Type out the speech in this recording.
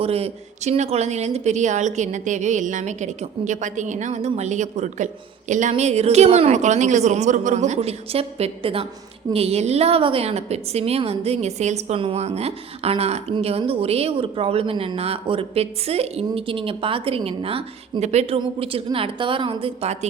ஒரு சின்ன குழந்தையிலேருந்து பெரிய ஆளுக்கு என்ன தேவையோ எல்லாமே கிடைக்கும். இங்கே பார்த்தீங்கன்னா வந்து மளிகை பொருட்கள் எல்லாமே 20 முக்கியமாக நம்ம குழந்தைங்களுக்கு ரொம்ப ரொம்ப ரொம்ப பிடிச்ச பெட்டு தான். இங்கே எல்லா வகையான பெட்ஸுமே வந்து இங்கே சேல்ஸ் பண்ணுவாங்க. ஆனால் இங்கே வந்து ஒரே ஒரு ப்ராப்ளம் என்னென்னா, ஒரு பெட்ஸு இன்றைக்கி நீங்கள் பார்க்குறீங்கன்னா இந்த பெட் ரொம்ப பிடிச்சிருக்குன்னு அடுத்த வாரம் வந்து பார்த்தீங்க.